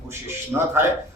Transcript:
કોશિશ ન થાય.